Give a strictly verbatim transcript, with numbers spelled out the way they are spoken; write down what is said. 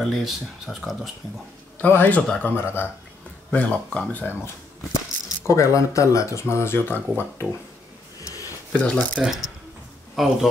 Release, saisikohan tosta niinku. Tää on vähän iso tää kamera tää V-lokkaamiseen, mut kokeillaan nyt tällä, että jos mä saisin jotain kuvattua. Pitäis lähteä auto.